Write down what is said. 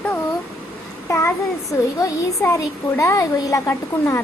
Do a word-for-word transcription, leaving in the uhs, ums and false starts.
Tassels ఇగో ఈ శారీ కూడా ఇగో ఇలా కట్టుకున్నారు.